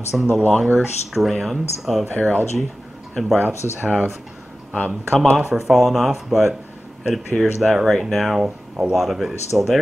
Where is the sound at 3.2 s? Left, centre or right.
Centre.